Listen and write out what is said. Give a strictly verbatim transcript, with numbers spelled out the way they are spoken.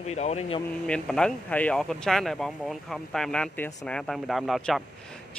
វីដេអូនេះខ្ញុំមានប៉ុណ្ណឹងហើយអរគុណច្រើនដែលបងប្អូនខំតាមដានទស្សនាតាំងពីដើមដល់ចប់។